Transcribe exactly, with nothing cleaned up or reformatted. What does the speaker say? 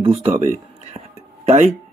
বুঝতে হবে। তাই।